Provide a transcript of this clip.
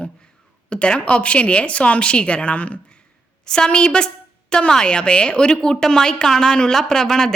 ഉത്തരം option A സ്വാംശീകരണം. സമീപസ്ഥമായവയെ ഒരു കൂട്ടമായി കാണാനുള്ള പ്രവണത.